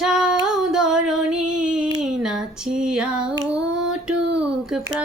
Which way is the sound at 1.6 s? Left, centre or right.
Centre.